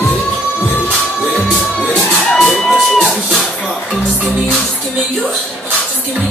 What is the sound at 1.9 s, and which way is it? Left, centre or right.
Music, left.